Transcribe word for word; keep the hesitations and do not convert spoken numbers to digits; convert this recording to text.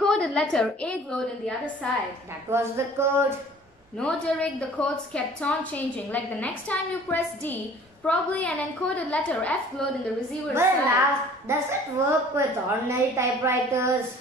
Coded letter A glowed in the other side. That was the code. No, Derek, the codes kept on changing. Like the next time you press D, probably an encoded letter F glowed in the receiver's Well, side. Does it work with ordinary typewriters?